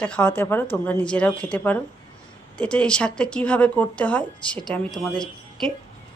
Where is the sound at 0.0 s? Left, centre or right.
Centre.